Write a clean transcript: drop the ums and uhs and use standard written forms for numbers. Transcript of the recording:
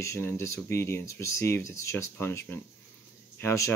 And disobedience received its just punishment. How shall